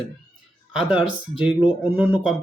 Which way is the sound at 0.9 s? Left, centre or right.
Centre.